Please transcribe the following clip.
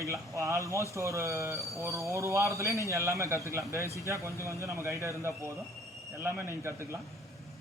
Almost ஒரு ஒரு ஒரு வாரத்துலேயே நீங்கள் எல்லாமே கற்றுக்கலாம். பேசிக்காக கொஞ்சம் கொஞ்சம் நம்ம கைடாக இருந்தால் போதும், எல்லாமே நீங்கள் கற்றுக்கலாம்.